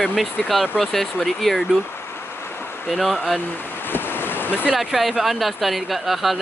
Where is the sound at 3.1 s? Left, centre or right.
Centre.